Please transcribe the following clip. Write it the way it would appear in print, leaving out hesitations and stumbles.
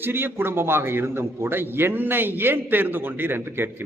சிறிய குடும்பமாக இருந்தும் கூட என்னை ஏன் தேர்ந்து கொண்டீர் என்று கேட்கின்றார்.